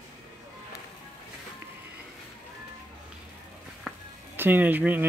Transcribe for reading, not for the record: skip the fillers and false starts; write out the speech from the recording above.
Teenage Mutant